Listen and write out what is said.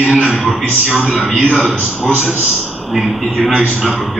Tienen la mejor visión de la vida, de las cosas, y tienen una visión apropiada.